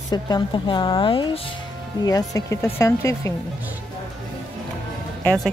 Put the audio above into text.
R$ 70 e essa aqui tá 120. Essa